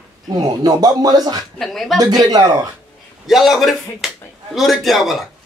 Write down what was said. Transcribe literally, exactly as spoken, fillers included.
Moom non, baabu ma la sax. Danga may baab. Dëgg rek laa la wax. Yàllaa ko def. Loolu rek tiyaaba la.